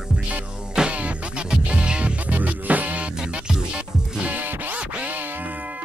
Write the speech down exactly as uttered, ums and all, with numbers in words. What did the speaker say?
Yeah, I'm talking about you. Bitch, nigga, you too. Yeah.